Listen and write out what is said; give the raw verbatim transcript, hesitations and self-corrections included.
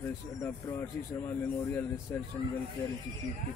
Doctor R C Sharma Memorial Research and Welfare Institute के।